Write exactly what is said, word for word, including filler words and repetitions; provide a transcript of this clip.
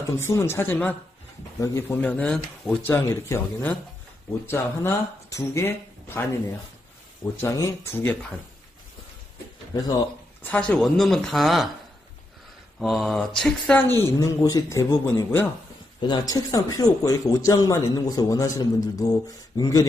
좀 숨은 차지만 여기 보면은 옷장이 이렇게 여기는 옷장 하나, 두 개 반이네요. 옷장이 두 개 반. 그래서 사실 원룸은 다 어, 책상이 있는 곳이 대부분이고요. 그냥 책상 필요 없고 이렇게 옷장만 있는 곳을 원하시는 분들도 은근히.